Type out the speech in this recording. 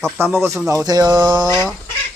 밥 다 먹었으면 나오세요.